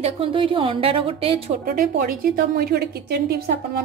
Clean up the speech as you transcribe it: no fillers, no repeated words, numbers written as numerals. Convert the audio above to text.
ଦେଖନ୍ତୁ, ଏଇଠି ଅଣ୍ଡାର ଗୋଟେ ଛୋଟଟେ ପଡ଼ିଛି। ତ ମୁଁ ଏଇଠି ଗୋଟେ କିଚେନ୍ ଟିପ୍ସ ଆପଣମାନଙ୍କୁ।